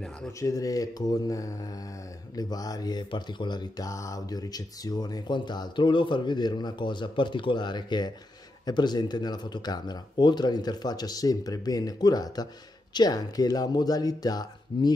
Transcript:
Procedere con le varie particolarità, audioricezione e quant'altro, volevo farvi vedere una cosa particolare che è presente nella fotocamera. Oltre all'interfaccia sempre ben curata, c'è anche la modalità Mi.